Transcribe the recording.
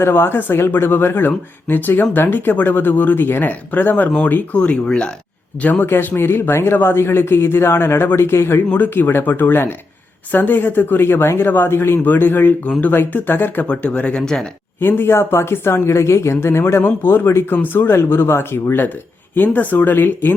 ஆதரவாக செயல்படுபவர்களும் நிச்சயம் தண்டிக்கப்படுவது உறுதி என பிரதமர் மோடி கூறியுள்ளார். ஜம்மு காஷ்மீரில் பயங்கரவாதிகளுக்கு எதிரான நடவடிக்கைகள் முடுக்கிவிடப்பட்டுள்ளன. சந்தேகத்துக்குரிய பயங்கரவாதிகளின் வீடுகள் குண்டு வைத்து தகர்க்கப்பட்டு வருகின்றன. இந்தியா பாகிஸ்தான் இடையே எந்த நிமிடமும் போர் வெடிக்கும் சூழல் உருவாகியுள்ளது. இந்த சூழலில்